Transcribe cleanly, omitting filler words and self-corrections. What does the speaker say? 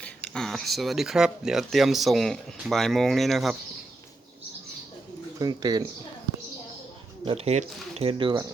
สวัสดีครับ เดี๋ยวเตรียมส่งบ่ายโมงนี้นะครับ เพิ่งตื่น เดี๋ยว test ดูก่อน